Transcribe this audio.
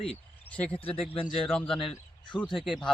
সেক্ষেত্রে দেখবেন যে রমজানের শুরু থেকে।